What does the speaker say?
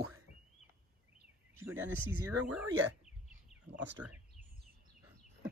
Did you go down to C0? Where are you? I lost her.